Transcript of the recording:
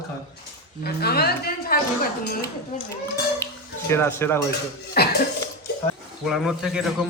আমাদের জন্য ছাড়বো তুমি খেতে পারবে না। সেরা সেরা হয়েছে। পোড়ানোর থেকে এরকম।